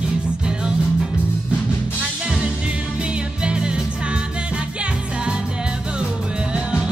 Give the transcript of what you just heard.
You still. I never knew me a better time, and I guess I never will.